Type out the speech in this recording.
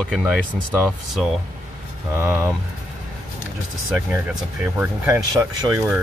Looking nice and stuff. So just a second here, I got some paperwork and kind of show you where.